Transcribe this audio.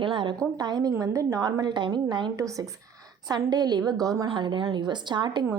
எல்லாம் இருக்கும். டைமிங் வந்து normal timing 9 to 6. Sunday leave, government holiday leave. Starting.